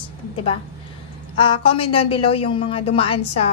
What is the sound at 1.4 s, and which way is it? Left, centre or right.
A woman's voice, centre.